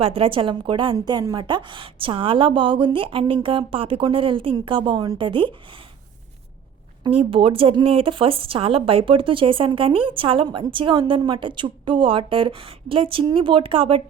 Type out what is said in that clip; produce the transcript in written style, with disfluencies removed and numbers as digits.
భద్రాచలం కూడా అంతే అనమాట. చాలా బాగుంది. అండ్ ఇంకా పాపికొండలు వెళ్తే ఇంకా బాగుంటుంది. ఈ బోట్ జర్నీ అయితే ఫస్ట్ చాలా భయపడుతూ చేశాను, కానీ చాలా మంచిగా ఉందన్నమాట. చుట్టూ వాటర్, ఇట్లా చిన్ని బోట్ కాబట్టి.